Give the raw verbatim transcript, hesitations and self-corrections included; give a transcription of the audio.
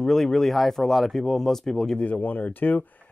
Really, really high for a lot of people. Most people give these a one or a two.